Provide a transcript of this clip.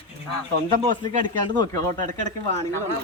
സ്വന്തം പോസ്റ്റിലേക്ക് അടിക്കാണ്ട് നോക്കിയോളൂ. ഇടയ്ക്കിടയ്ക്ക് വാണിങ്ങൾ.